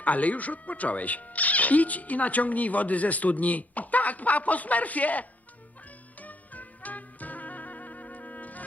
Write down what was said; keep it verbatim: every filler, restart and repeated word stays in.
Ale już odpocząłeś. Idź i naciągnij wody ze studni. Tak, papo Smerfie.